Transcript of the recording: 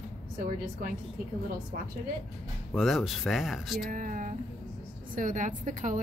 So we're just going to take a little swatch of it. Well, that was fast. Yeah. So that's the color.